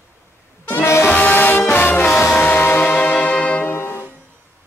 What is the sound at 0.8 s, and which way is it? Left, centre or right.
Music, left.